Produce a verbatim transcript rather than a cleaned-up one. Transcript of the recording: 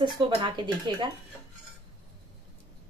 इसको बना के देखिएगा।